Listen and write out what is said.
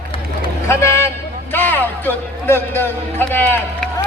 คะแนน 9.11 คะแนน